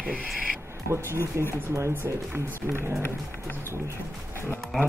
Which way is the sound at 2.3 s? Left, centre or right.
Right.